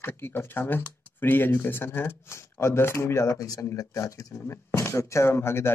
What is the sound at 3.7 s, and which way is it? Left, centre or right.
Speech, left.